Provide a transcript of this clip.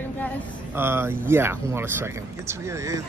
Yeah, hold on a second. It's